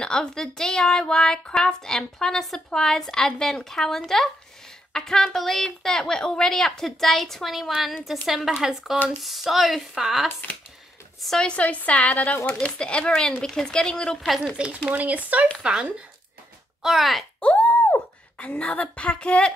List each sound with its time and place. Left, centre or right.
0.0 s a woman's voice: centre
8.6 s speech: centre
9.2 s speech: centre
11.3 s a woman's voice: left
11.6 s a woman's voice: left
12.4 s a woman's voice: left
14.9 s speech: right
15.6 s speech: right
16.8 s a woman's voice: centre
17.6 s a sound: left
18.4 s a woman's voice: left